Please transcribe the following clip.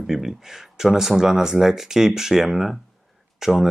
W Biblii. Czy one są dla nas lekkie i przyjemne? Czy one